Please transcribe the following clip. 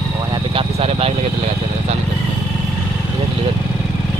और यहाँ पे काफ़ी सारे बाइक लगे थे, लगाते हैं सामने इधर इधर।